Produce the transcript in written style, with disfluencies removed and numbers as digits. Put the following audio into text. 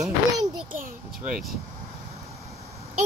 Wind again. That's right.